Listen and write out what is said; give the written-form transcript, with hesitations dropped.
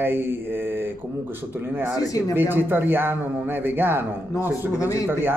Comunque sottolineare che vegetariano non è vegano, no, nel senso che vegetariano.